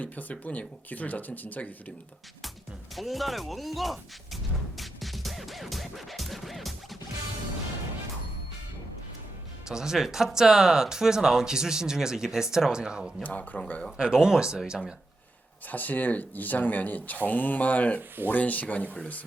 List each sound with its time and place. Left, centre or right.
0.0 s speech: left
2.9 s speech: centre
4.8 s music: centre
9.6 s speech: centre
13.2 s speech: left
13.9 s speech: centre
15.6 s speech: left